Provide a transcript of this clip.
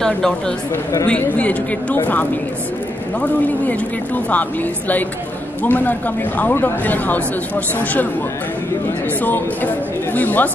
Our daughters, we educate two families. Not only we educate two families, like women are coming out of their houses for social work. So if we must.